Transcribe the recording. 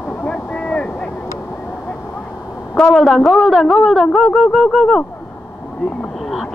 Go, Roldan, go, Roldan, go, Roldan, go, go, go, go, go.